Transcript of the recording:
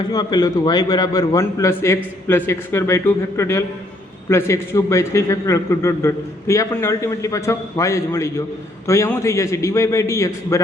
શું આપેલું હતું? વાય બરાબર one plus x plus x square by two factorial plus x cube by three factorial to dot dot. તો એ આપણને ultimately પાછો વાય જ મળી ગયો. તો અહીંયા શું થઈ જશે? DY by dx બરાબર.